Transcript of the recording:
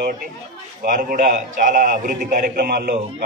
కాబట్టి వారు కూడా చాలా అభివృద్ధి కార్యక్రమాల్లో.